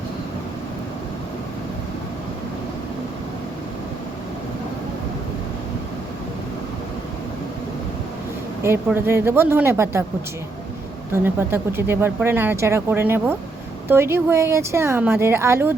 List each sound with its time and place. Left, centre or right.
8.6 s speech: centre
11.1 s speech: centre